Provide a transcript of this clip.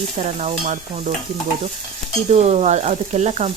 ಈ ಥರ ನಾವು ಮಾಡಿಕೊಂಡು ತಿನ್ಬೋದು. ಇದು ಅದಕ್ಕೆಲ್ಲ.